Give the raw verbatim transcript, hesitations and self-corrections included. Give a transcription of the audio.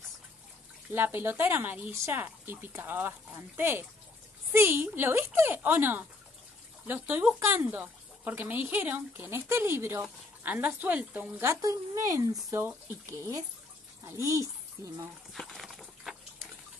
¿La pelota era amarilla y picaba bastante? Sí, ¿lo viste o no? Lo estoy buscando, porque me dijeron que en este libro anda suelto un gato inmenso y que es malísimo.